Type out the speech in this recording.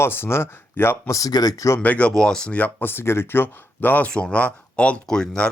Boğasını yapması gerekiyor. Mega boğasını yapması gerekiyor. Daha sonra altcoin'ler.